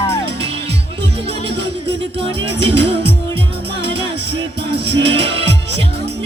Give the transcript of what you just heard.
গুনগুন গুনগুন করে যে ভ্রমর আমার আশেপাশে। সামনে।